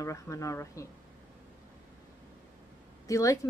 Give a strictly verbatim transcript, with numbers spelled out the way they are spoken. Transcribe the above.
Rahman Rahim. The like.